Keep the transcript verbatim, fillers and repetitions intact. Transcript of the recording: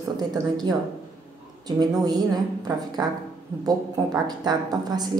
Tô tentando aqui, ó, diminuir, né, pra ficar um pouco compactado, pra facilitar.